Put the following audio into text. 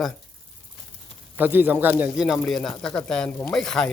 และที่สำคัญอย่างที่นำเรียนอะตั๊กแตนผมไม่ไข่